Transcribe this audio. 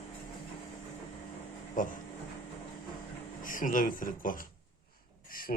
Bak. Şurada bir kırık var.